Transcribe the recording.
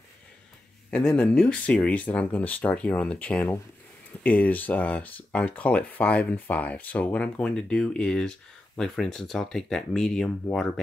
And then a new series that I'm going to start here on the channel is, I call it 5 and 5. So what I'm going to do is, like for instance, I'll take that medium water